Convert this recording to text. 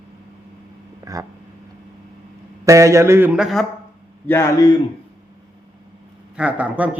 นะครับ แต่อย่าลืมนะครับ อย่าลืม ถ้าตามความ